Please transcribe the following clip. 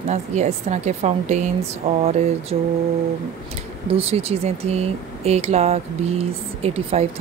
ये इस तरह के फाउंटेन्स और जो दूसरी चीज़ें थी 1,20,000, 85।